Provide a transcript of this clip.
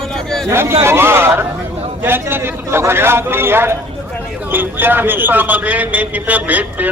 या ठिकाणी त्यांच्या नेतृत्वाखाली आंदोलन 3-4 दिवसामध्ये मी तिथे भेट.